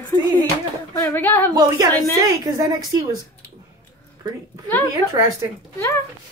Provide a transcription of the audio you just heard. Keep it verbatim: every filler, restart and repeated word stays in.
Whatever, we gotta have Well, you gotta say, because N X T was pretty, pretty yeah, interesting. Yeah.